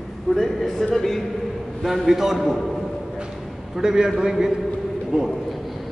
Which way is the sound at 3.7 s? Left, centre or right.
Centre.